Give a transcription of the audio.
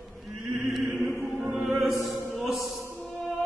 In questo.